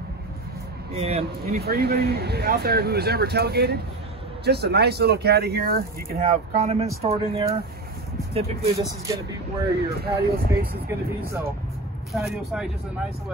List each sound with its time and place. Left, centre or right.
0.9 s speech: right
1.4 s speech: right; by 9.2 s centre
9.8 s speech: right
12.1 s speech: centre